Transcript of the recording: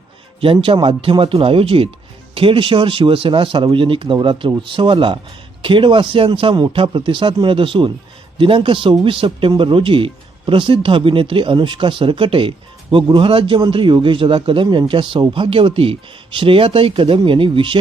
यांच्या माध्यमातून आयोजित खेड शहर शिवसेना सार्वजनिक नवरात्र उत्सवाला खेडवासियांचा मोठा प्रतिसाद मिळत असून दिनांक 26 सप्टेंबर रोजी प्रसिद्ध अभिनेत्री अनुष्का सरकटे व गृहराज्यमंत्री योगेशदादा कदम यांच्या सौभाग्यवती श्रेयाताई कदम यांनी विशेष.